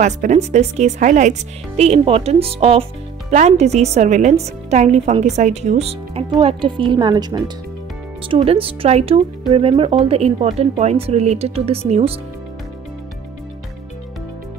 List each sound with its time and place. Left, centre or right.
0.0 s speech: right